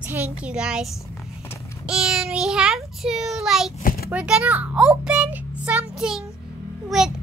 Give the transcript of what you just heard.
Tank, you guys. And we have to, like, we're gonna open something with.